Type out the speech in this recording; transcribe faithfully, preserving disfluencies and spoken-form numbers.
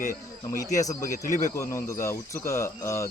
ನಮ್ಮ ಇತಿಹಾಸದ ಬಗ್ಗೆ ತಿಳಿಬೇಕು ಅನ್ನೋ ಒಂದು ಗ- ಉತ್ಸುಕ ಆ,